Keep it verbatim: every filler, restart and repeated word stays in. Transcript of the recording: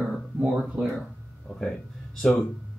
More clear. Okay. So.